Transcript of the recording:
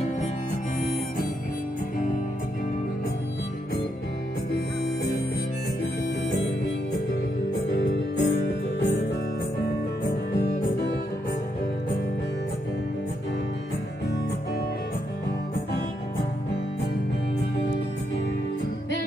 (no speech)